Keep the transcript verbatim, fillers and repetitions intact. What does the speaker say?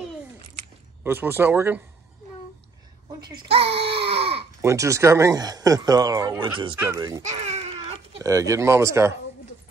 What's, what's not working? No. Winter's coming. Winter's coming? Oh, winter's coming. Yeah, get in Mama's car.